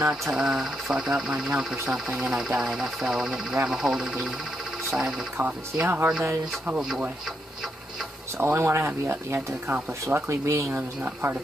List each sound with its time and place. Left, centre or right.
0.1 s speech: centre
5.0 s speech: right
8.4 s speech: right